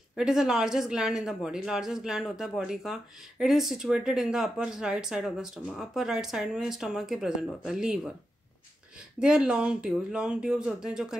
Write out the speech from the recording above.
It is the largest gland in the body, largest gland होता है body का। It is situated in the upper right side of the stomach, upper right side में stomach के present होता है। Liver, they are long tubes, long tubes होते हैं जो।